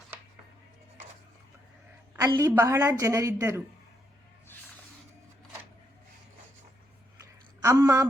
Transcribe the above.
ಅಲ್ಲಿ ಬಹಳ ಜನರಿದ್ದರು. ಅಮ್ಮ.